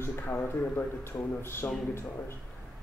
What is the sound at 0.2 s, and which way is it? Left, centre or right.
Speech, left.